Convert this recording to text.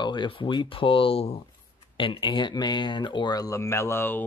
If we pull an Ant-Man or a LaMelo.